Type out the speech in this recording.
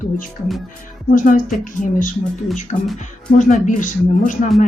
Шматочками, можна ось такими шматочками, можна більшими, можна меншими.